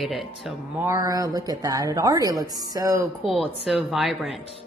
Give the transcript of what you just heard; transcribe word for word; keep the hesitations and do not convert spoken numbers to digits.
It tomorrow. Look at that. It already looks so cool. It's so vibrant.